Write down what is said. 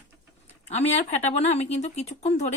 আমি আর ফেটাবো না, আমি কিন্তু কিছুক্ষণ ধরে।